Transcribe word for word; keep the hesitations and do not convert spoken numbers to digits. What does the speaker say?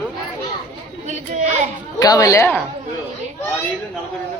కావాలా? ఆరేళ్ళు నలభై రెండు.